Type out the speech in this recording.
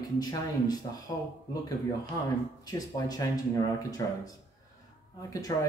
You can change the whole look of your home just by changing your architraves. Architraves.